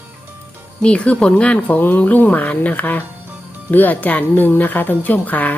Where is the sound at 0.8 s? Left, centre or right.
Centre.